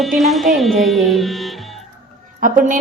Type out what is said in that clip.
పుట్టినాక ఎంజాయ్ చేయండి. అప్పుడు నేను.